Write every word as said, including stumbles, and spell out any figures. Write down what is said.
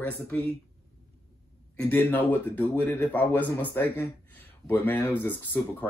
Recipe and didn't know what to do with it, if I wasn't mistaken. But man, it was just super crazy.